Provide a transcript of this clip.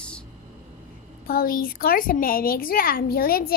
Police cars, medics, or ambulances.